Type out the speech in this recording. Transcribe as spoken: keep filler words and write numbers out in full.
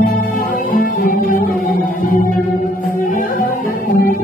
(no speech)